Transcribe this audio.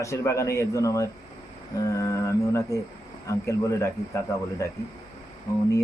পাশের বাগানেই একজন আমার, আমি ওনাকে আঙ্কেল বলে ডাকি, কাকা বলে ডাকি, উনি।